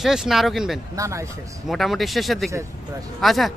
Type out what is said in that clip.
শেষ না আরো কিনবেন? না না, শেষ। মোটামুটি শেষের দিকে। শেষ, প্রায় শেষ। আচ্ছা।